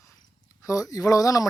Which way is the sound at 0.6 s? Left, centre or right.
Left.